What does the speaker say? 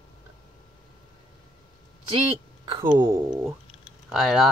Jiku 係啦。